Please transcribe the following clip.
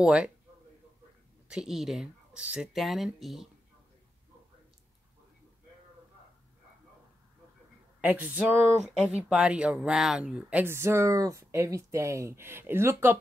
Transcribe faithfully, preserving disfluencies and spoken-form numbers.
To eating. Sit down and eat. Observe everybody around you. Observe everything. Look up.